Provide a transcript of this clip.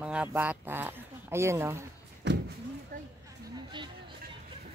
Mga bata. Ayun, oh.